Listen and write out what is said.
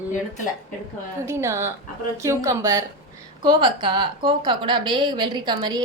எடுக்கல, எடுக்க. புதினா, அப்புறம் கியூக்கம்பர், கோவக்காய் கூட அப்படியே வெள்ளரிக்காய் மாதிரியே.